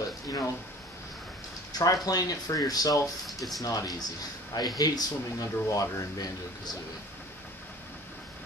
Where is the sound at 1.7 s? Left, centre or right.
Left.